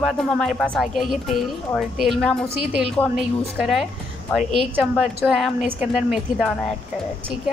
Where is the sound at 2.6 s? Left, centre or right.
Right.